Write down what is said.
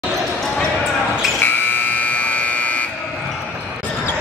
(no speech)